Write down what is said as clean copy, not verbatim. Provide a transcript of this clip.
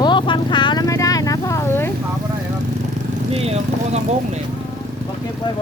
อ้ควันขาวแล้วไม่ได้นะพ่อเอ้ย ขาวก็ได้ครับ นี่คือคนทำพงนี่ เขาเก็บไว้